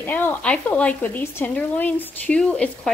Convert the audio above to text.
Now, I feel like with these tenderloins, 2 is quite